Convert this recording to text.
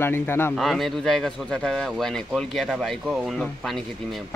Planning था ना हम। हाँ, मेदू जाएगा सोचा था, हुआ नहीं। कॉल किया था भाई को, उन लोग पानी खेती में।